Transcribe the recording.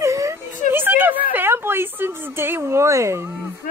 He's like a fanboy since day one.